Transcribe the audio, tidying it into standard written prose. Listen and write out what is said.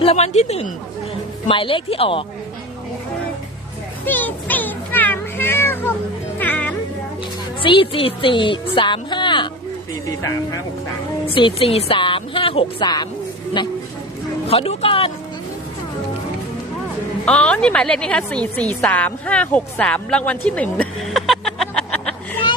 รางวัลที่หนึ่งหมายเลขที่ออก 443563 44435 443563 443563นะ ขอดูก่อน อ๋อ นี่หมายเลขนี่ค่ะ443563รางวัลที่หนึ่ง